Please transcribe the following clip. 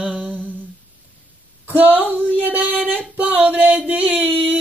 Ko je mene povredio?